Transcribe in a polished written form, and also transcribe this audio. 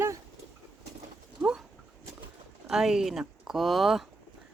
Oh. Ay, nako.